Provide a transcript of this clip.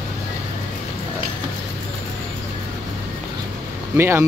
100.